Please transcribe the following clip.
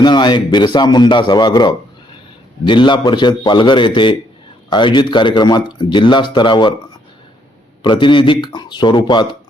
जननायक बिरसा मुंडा सभागृह, जिल्हा परिषद पालघर येथे आयोजित कार्यक्रमात जिल्हा स्तरावर प्रतिनिधिक स्वरूपात.